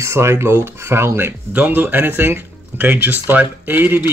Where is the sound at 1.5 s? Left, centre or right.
Right.